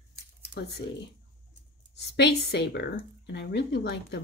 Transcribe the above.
Let's see. Space Saber. And I really like the